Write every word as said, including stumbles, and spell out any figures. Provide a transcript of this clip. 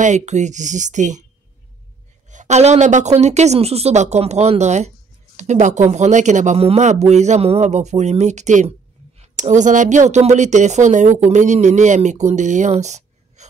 Ekoexiste. Alors na bachroniqueuse mosusu bacomprendre mpe bacomprendre ke na bamoment ya boye eza moment ya bapolémique te. Ozala bien, otomboli telefone na yo, okomeli Nene ya mes condoléances.